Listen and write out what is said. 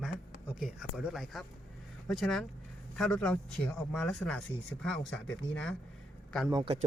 ไหมโอเคเอาปล่อยรถไหลครับ เพราะฉะนั้นถ้ารถเราเฉียงออกมาลักษณะ 45 องศาแบบนี้นะ การมองกระจก